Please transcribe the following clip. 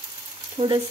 थोडंसं.